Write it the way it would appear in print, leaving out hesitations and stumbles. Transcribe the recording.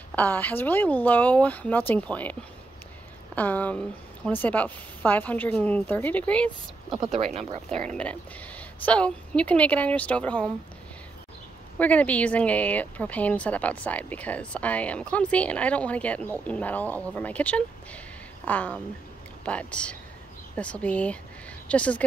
Has a really low melting point. I want to say about 530 degrees. I'll put the right number up there in a minute. So you can make it on your stove at home. We're going to be using a propane setup outside because I am clumsy and I don't want to get molten metal all over my kitchen. But this will be just as good.